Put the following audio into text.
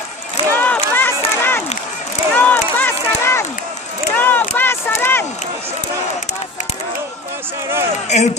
No pasarán! No pasarán! No pasarán! El